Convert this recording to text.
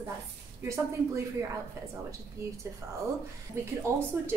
So that's your something blue for your outfit as well, which is beautiful. We could also do